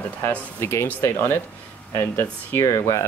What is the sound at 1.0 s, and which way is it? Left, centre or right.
Speech, left.